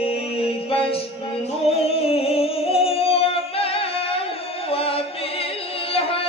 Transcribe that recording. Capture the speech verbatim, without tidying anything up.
فصل وما هو بالهزل.